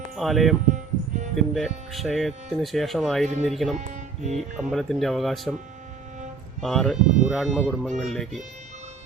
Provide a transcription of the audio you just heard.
ആലയത്തിന്റെ ക്ഷയത്തിന് ശേഷമായിരുന്നിരിക്കണം ഈ അമ്പലത്തിന്റെ അവകാശം 6 ഊരാൺമ കുടുംബങ്ങളിലേക്ക്.